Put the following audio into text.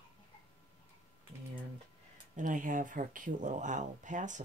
And then I have her cute little owl pacifier.